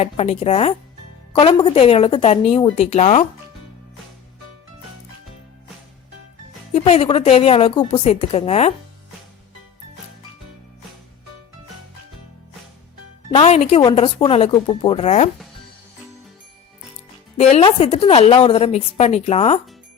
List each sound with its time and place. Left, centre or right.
0.0 s a woman's voice: centre
6.7 s speech: centre
13.3 s speech: centre
17.3 s a woman's voice: centre